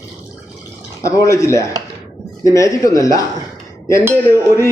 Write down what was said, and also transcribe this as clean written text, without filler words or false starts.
അപ്പോൾ വെള്ളം ഒഴിച്ചില്ലേ? ഇത് മാജിക്കൊന്നുമല്ല. എന്റെ ഒരു